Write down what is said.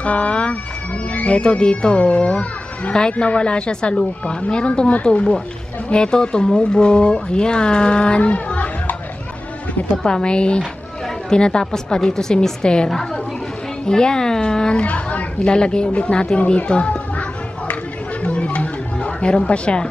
Ito dito, oh. Kahit nawala siya sa lupa, meron tumutubo. Ito, tumubo. Ayan. Ito pa, may tinatapos pa dito si Mister. Ayan. Ilalagay ulit natin dito. Diba? Meron pa siya.